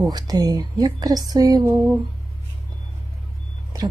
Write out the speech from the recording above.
Ух ти, як красиво!